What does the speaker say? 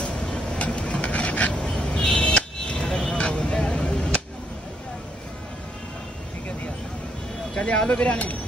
चलिए आलू बिरयानी।